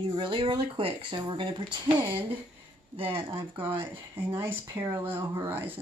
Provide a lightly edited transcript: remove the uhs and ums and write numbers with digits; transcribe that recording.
Really, really quick. So we're going to pretend that I've got a nice parallel horizon.